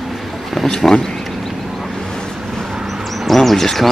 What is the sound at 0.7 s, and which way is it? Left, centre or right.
Speech, centre.